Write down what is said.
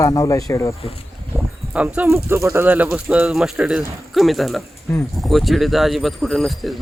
जाणवलाय शेडवरती? आमचा मुक्त गोठा झाल्यापासून मस्टडी कमी झाला. गोचिडी तर अजिबात कुठे नसतेच.